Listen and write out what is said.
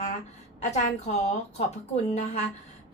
อาจารย์ขอขอบพระคุณนะคะ